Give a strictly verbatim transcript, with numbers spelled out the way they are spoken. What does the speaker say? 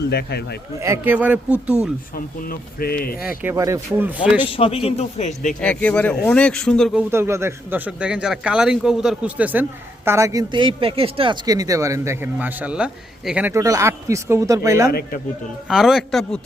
দেখায় ভাই, পুতুল। একেবারে পুতুল, সম্পূর্ণ ফ্রেশ, একেবারে ফুল ফ্রেশ, সবই কিন্তু ফ্রেশ দেখলে একেবারে অনেক সুন্দর কবুতরগুলো। দর্শক দেখেন, যারা কালারিং কবুতর খুঁজতেছেন তারা কিন্তু এই প্যাকেজটা আজকে নিতে পারেন। দেখেন মাশাআল্লাহ, এখানে টোটাল আট পিস কবুতর পাইলাম। আরেকটা পুতুল, আরো একটা পুতুল।